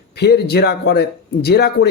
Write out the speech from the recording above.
ফের জেরা করে।